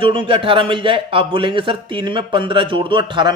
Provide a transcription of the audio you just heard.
जोड़ूं क्या 18 मिल जाए? आप बोलेंगे सर 3 में 15 जोड़ दो 18।